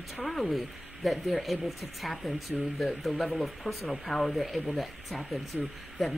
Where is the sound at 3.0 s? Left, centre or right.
Centre.